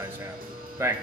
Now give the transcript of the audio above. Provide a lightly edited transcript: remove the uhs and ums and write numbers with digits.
Guys have. Thanks.